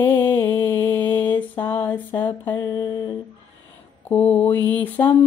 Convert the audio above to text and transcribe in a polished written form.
सा सफर। कोई।